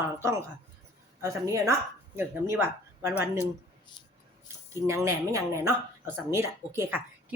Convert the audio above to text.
หลังกล้องค่ะ เอาสำนี้เนาะอย่างสำนี้ว่าวันวันหนึ่ง กินยังแหน่ไม่ยังแหน่เนาะเอาสำนี้แหละโอเคค่ะ